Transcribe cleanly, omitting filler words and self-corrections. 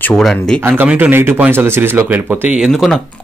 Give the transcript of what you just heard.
చూడండి. And coming to negative points of the series లోకి వెళ్ళిపోతే, ఎందుకో నాకు